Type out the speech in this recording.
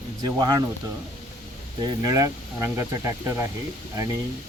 जे वाहन होतं ते निळ्या रंगाचं ट्रॅक्टर आहे आणि.